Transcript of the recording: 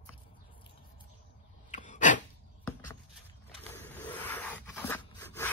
(no speech)